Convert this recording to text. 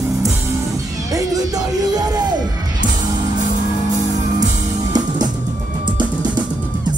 England, are you ready?